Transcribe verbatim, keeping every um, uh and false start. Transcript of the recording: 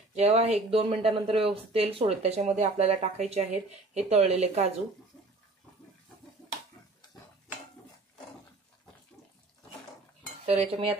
जेव्हा हे एक दोन मिनिटांनंतर व्यवस्थित तेल सोडेल त्याच्यामध्ये आपल्याला टाकायचे आहेत हे तळलेले काजू. तर याच्या मी आता